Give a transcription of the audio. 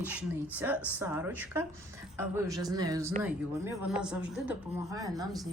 Помічниця Сарочка, а ви вже з нею знайомі, вона завжди допомагає нам.